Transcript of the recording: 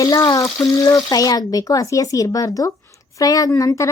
ಎಲ್ಲ full fry ಆಗಬೇಕು, ಹಸಿ ಹಸಿ ಇರಬಾರ್ದು. ಫ್ರೈ ಆದ ನಂತರ.